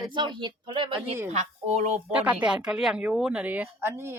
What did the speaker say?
เซาเฮ็ด เพิ่นเลยมาเฮ็ดผักโอโรโปนิก ตั๊กแตนก็เลี้ยงอยู่น่ะเด้ อันนี้